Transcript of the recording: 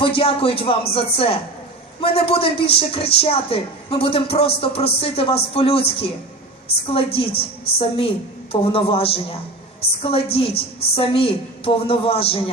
Подякують вам за це. Ми не будемо більше кричати, ми будемо просто просити вас по-людськи. Складіть самі повноваження. Складіть самі повноваження.